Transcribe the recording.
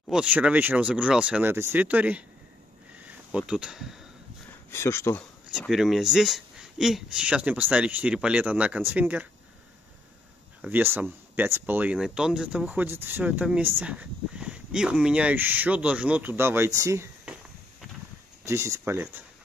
Вот вчера вечером загружался я на этой территории. Вот тут все, что теперь у меня здесь. И сейчас мне поставили 4 палета на Консвингер. Весом 5,5 тонн где-то выходит все это вместе. И у меня еще должно туда войти 10 палет.